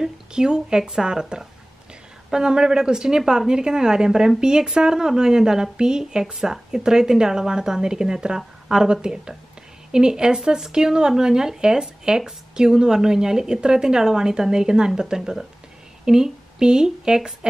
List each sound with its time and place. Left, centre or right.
0.0 s speech: centre
8.4 s a sound: centre
8.8 s speech: centre